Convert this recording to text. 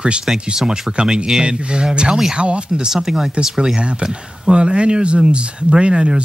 Krish, thank you so much for coming in. Thank you for having me. Tell me, how often does something like this really happen? Well, aneurysms, brain aneurysms,